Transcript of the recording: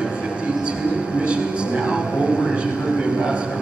52 missions now over, as you heard the ambassador.